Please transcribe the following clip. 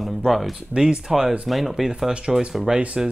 London roads. These tyres may not be the first choice for racers.